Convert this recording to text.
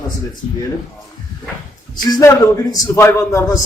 Nasip etsin diyelim. Sizler de bu birinci sınıf hayvanlardan.